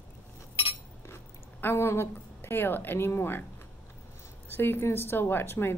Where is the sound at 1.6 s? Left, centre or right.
Left.